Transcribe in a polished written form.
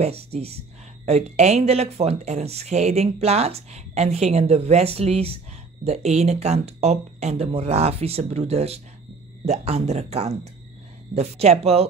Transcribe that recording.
Kwesties. Uiteindelijk vond er een scheiding plaats en gingen de Wesleys de ene kant op en de Moravische broeders de andere kant. De chapel.